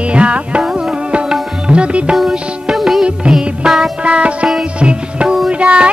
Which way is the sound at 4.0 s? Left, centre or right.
Right.